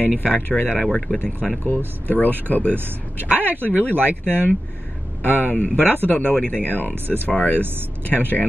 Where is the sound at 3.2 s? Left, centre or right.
Right.